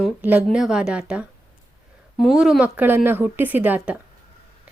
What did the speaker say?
ಲಗ್ನವಾದಾತ, ಮೂರು ಮಕ್ಕಳನ್ನು ಹುಟ್ಟಿಸಿದಾತ.